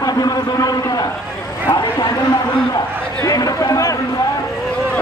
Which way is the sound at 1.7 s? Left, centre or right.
Left.